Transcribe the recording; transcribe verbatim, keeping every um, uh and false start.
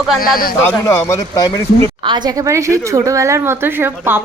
দোকান, দাদুর। দাদু না, আমাদের প্রাইমারি স্কুলে। আজ একেবারে সেই ছোটবেলার মতো সব।